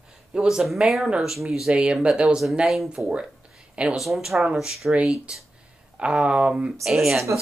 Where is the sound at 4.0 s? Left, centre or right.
Centre.